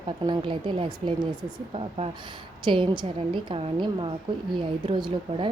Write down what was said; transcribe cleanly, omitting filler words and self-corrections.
పక్కన అంకుల్ అయితే ఇలా ఎక్స్ప్లెయిన్ చేసేసి చేయించారండి. కానీ మాకు ఈ 5 రోజులు కూడా.